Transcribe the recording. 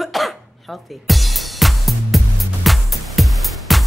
Healthy.